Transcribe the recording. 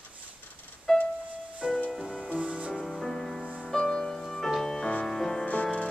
(no speech)